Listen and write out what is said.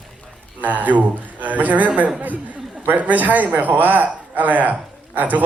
นาน อยู่ เอ้ย ไม่ใช่ไม่ใช่หมายความว่าอะไรอ่ะทุก